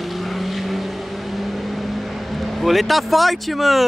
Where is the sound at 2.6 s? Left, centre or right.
Centre.